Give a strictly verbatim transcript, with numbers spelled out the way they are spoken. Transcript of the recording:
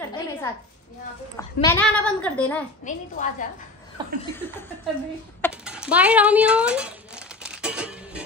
कर दे मेरे साथ, मैंने आना बंद कर देना है। नहीं नहीं तू आ जा। बाय रामियन।